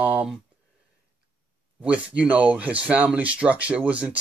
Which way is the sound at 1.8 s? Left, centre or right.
Right.